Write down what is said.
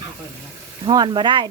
ฮ้อนบ่ได้